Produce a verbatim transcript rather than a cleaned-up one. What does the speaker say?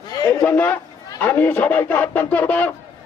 এই জন্য আমি সবাইকে আহ্বান করব।